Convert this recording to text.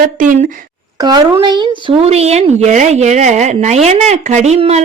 கருணையின் சூரியன் எழ எழ நயன கடிமல.